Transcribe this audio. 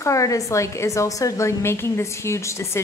Card is also like making this huge decision.